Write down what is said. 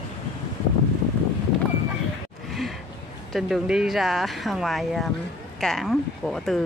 Trên đường đi ra ngoài cảng của từ.